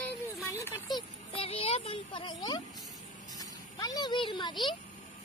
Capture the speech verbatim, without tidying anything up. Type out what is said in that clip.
மண்ணு கட்டி பெரிய மண் போறாங்க. மண்ணு வீடு மாதிரி.